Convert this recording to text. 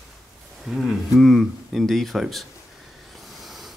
Indeed, folks.